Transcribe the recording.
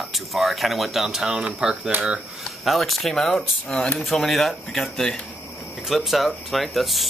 Not too far. I kind of went downtown and parked there. Alex came out. I didn't film any of that. We got the eclipse out tonight. That's